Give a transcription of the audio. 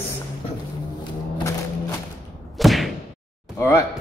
All right.